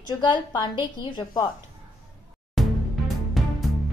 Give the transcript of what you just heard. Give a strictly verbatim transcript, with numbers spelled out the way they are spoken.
जुगल पांडे की रिपोर्ट।